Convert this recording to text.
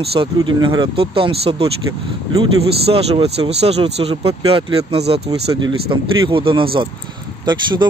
Сад, люди мне говорят, то там садочки. Люди высаживаются, высаживаются уже по 5 лет назад высадились, там 3 года назад. Так что